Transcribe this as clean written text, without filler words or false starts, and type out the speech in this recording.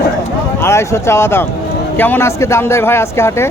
250 চাওয়া দাম। কেমন আজকে দাম দেয় ভাই আজকে হাটে?